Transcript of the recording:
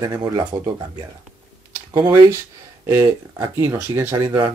Tenemos la foto cambiada. Como veis, aquí nos siguen saliendo las